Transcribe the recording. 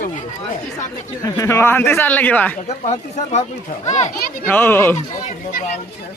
Mohanty sir ଲେଖିବା। Mohanty sir ଭାବିଥାଅ। ହଉ ହଉ।